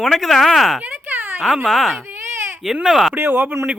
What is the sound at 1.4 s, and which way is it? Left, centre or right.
Speech, centre.